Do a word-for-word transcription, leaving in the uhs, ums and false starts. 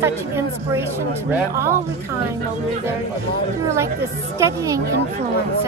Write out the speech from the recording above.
Such an inspiration to me all the time over there. You were like this steadying influence.